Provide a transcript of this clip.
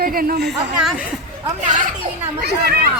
અમને આંટી વિના મજા ન.